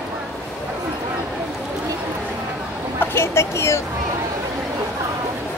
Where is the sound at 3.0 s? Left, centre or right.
Left.